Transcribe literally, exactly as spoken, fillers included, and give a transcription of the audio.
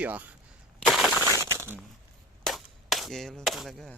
Ah. Hmm. Yellow talaga.